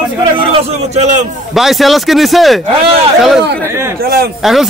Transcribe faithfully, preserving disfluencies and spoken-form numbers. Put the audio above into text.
ভাই সেলাস কি নিছে? এখন।